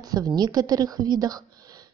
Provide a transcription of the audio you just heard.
В некоторых видах.